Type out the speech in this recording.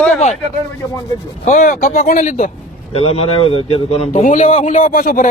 ભાઈ? હવે કપા કોને લીધો? પેલા મારે આવ્યો હતો, અત્યારે તો તો હું લેવા પાછો ભરાય?